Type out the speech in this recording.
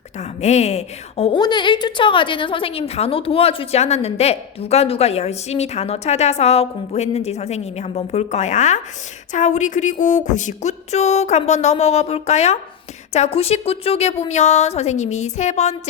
그 다음에 오늘 1주차 과제는 선생님 단어 도와주지 않았는데 누가 누가 열심히 단어 찾아서 공부했는지 선생님이 한번 볼 거야. 자, 우리 그리고 99쪽 한번 넘어가 볼까요? 자, 99쪽에 보면 선생님이 세 번째